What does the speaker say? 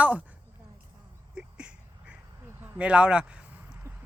แม่เล้านะ